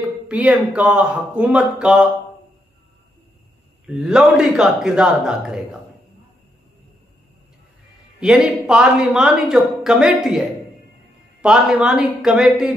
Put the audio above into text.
PM का, हुकूमत का लौंडी का किरदार अदा करेगा। यानी पार्लिमानी जो कमेटी है, पार्लिमानी कमेटी।